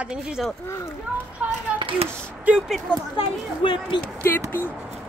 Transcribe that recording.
And she's like, you're all tied up, you stupid, pathetic, whippy dippy.